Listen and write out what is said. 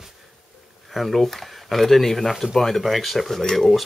Handle, and I didn't even have to buy the bag separately. It